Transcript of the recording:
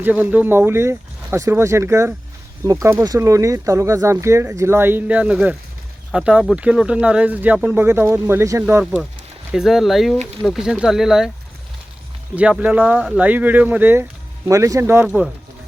आमचे बंधू माऊली आशीर्वाद शेंडकर, मुक्काम पोस्ट लोणी, तालुका जामखेड, जिल्हा अहिल्यानगर. आता बुटके लोटन नारळ जे आपण बघत आहोत मलेशियन डॉर्फ, याचं लाईव्ह लोकेशन चाललेलं आहे, जे आपल्याला लाईव्ह व्हिडिओमध्ये मलेशियन डॉर्फ.